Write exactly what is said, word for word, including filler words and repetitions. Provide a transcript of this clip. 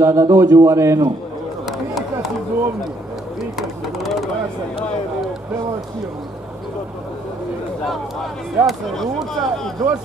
Da dođu u arenu. Ja sam ruča i došao.